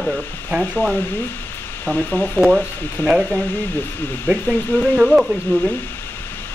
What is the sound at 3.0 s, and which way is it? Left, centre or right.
Speech, centre.